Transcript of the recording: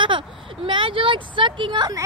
Imagine like sucking on